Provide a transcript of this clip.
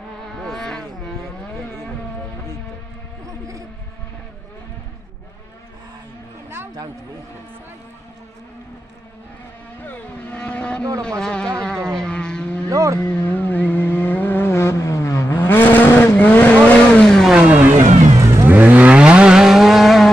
Muy lindo, qué lindo el redondito. Ay, no lo pases tanto, mi hijo. No lo pases tanto. Lord.